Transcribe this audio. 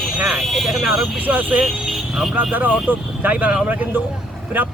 হ্যাঁ, এখানে আরও বিষয় আছে, আমরা যারা অটো ড্রাইভার আমরা কিন্তু প্রাপ্ত।